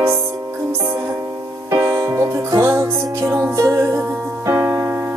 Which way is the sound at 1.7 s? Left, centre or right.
Right.